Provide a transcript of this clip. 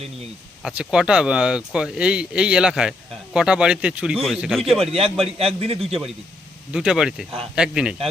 নিয়ে গেছে। আচ্ছা, কটা এই এলাকায় কটা বাড়িতে চুরি করেছে? দুইটা বাড়িতে, এক বাড়ি একদিনে দুইটা বাড়িতে। দুইটা বাড়িতে? হ্যাঁ। একদিনেই?